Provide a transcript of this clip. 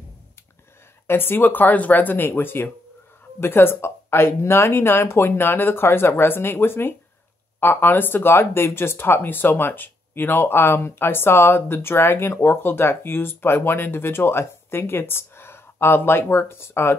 And see what cards resonate with you. Because 99.9 of the cards that resonate with me, honest to God, they've just taught me so much. You know, I saw the Dragon Oracle deck used by one individual. I think it's Lightworks.